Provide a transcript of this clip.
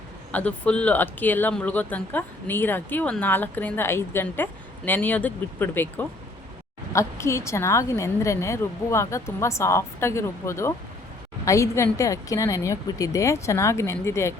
ಅದು ಫುಲ್ಲು ಅಕ್ಕಿ ಎಲ್ಲ ಮುಳುಗೋ ತನಕ ನೀರು ಹಾಕಿ ಒಂದು 4ರಿಂದ 5 ಗಂಟೆ ನೆನೆಯೋದಕ್ಕೆ ಬಿಟ್ಬಿಡಬೇಕು. ಅಕ್ಕಿ ಚೆನ್ನಾಗಿ ನೆಂದ್ರೇ ರುಬ್ಬುವಾಗ ತುಂಬ ಸಾಫ್ಟಾಗಿ ರುಬ್ಬೋದು. 5 ಗಂಟೆ ಅಕ್ಕಿನ ನೆನೆಯೋಕೆ ಬಿಟ್ಟಿದ್ದೆ, ಚೆನ್ನಾಗಿ ನೆಂದಿದೆ ಅಕ್ಕಿ.